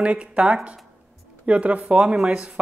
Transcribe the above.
Conectar aqui. E outra forma e mais